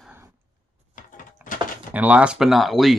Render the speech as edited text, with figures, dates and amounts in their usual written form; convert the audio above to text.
And last but not least,